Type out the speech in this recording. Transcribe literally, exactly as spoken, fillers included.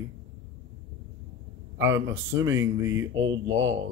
I'm assuming the old laws.